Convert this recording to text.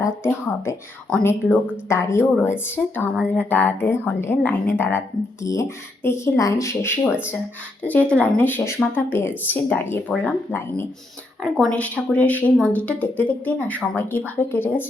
দাঁড়াতে হবে, অনেক লোক দাঁড়িয়েও রয়েছে। তো আমাদের দাঁড়াতে হলে লাইনে দাঁড়াতে গিয়ে দেখি লাইন শেষই হচ্ছে না। তো যেহেতু লাইনের শেষ মাথা পেয়েছি, দাঁড়িয়ে পড়লাম লাইনে। আর গণেশ ঠাকুরের সেই মন্দিরটা দেখতে দেখতেই না সময় কীভাবে কেটে গেছে।